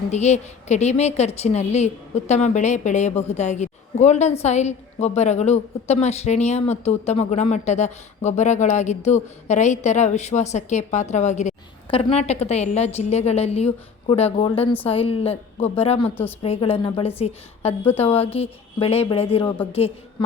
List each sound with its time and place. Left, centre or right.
0.1 s a woman's voice: left